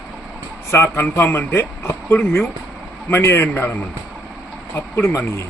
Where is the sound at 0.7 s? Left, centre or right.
Left.